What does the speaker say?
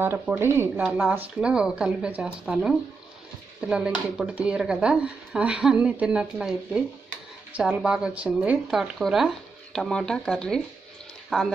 కారపొడి ఇలా లాస్ట్లో కలిపే చేస్తాను. పిల్లలు ఇంక ఇప్పుడు తీయరు కదా, అన్నీ తిన్నట్లు అయింది. చాలా బాగా వచ్చింది తోటకూర టమాటా కర్రీ.